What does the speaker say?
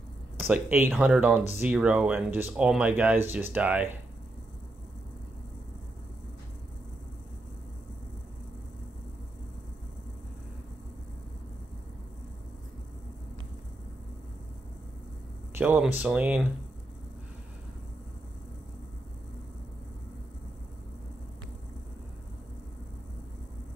It's like 800 on 0, and just all my guys just die. Kill him, Celine.